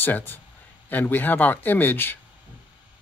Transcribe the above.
Set, and we have our image.